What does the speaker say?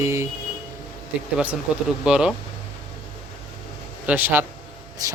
দেখতে পাচ্ছেন কতটুকু বড়, প্রায় 7।